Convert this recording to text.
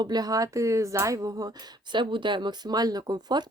Облягати зайвого, все буде максимально комфортно.